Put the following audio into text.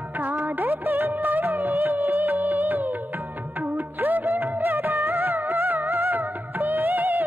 காதல் தேன்மழை ஊற்றுகின்றதா?